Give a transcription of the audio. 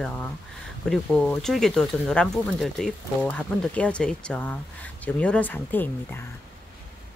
그리고 줄기도 좀 노란 부분들도 있고 화분도 깨어져 있죠. 지금 이런 상태입니다.